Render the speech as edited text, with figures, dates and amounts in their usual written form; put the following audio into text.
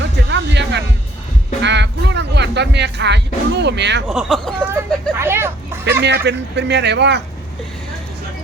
เจ็ดล่ำเรียงกัน กูรู้นางอ้วนตอนเมียขายอีกูรู้เมีย ไปแล้ว เป็นเมียเป็นเมียไหนวะ?